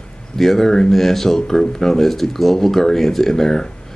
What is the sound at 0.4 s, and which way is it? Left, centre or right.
Speech, centre.